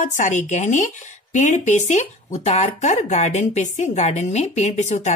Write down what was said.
सारे गहने पेड़ पे से उतार कर, गार्डन में पेड़ पे से उतार।